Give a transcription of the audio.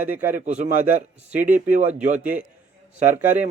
ಅಧಿಕಾರಿ ಕುಸುಮಾಧರ್, ಸಿಡಿಪಿಒ ಜ್ಯೋತಿ, ಸರ್ಕಾರಿ.